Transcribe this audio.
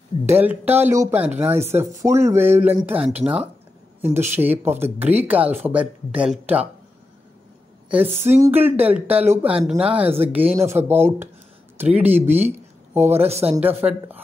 Delta loop antenna is a full wavelength antenna in the shape of the Greek alphabet delta. A single delta loop antenna has a gain of about 3 dB over a center fed.